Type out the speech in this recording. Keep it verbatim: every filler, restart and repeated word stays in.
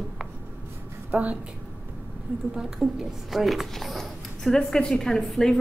Back. Can I go back? Oh, yes, right. So this gives you kind of flavour.